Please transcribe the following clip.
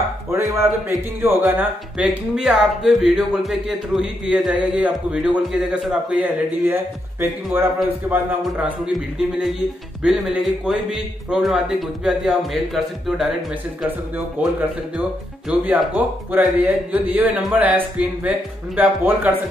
और उसके बाद आपके पैकिंग जो होगा ना, पैकिंग भी आपके वीडियो कॉल पे के थ्रू ही किया जाएगा कि आपको वीडियो कॉल किया जाएगा, सर आपको ये LED है, पैकिंग हो रहा है। उसके बाद में आपको ट्रांसपोर्ट की बिल्टी मिलेगी, बिल मिलेगी। कोई भी प्रॉब्लम आती है, कुछ भी आती है, आप मेल कर सकते हो, डायरेक्ट मैसेज कर सकते हो, कॉल कर सकते हो, जो भी आपको पूरा दिया है, जो दिए हुए नंबर है स्क्रीन पे उन पे आप कॉल कर सकते।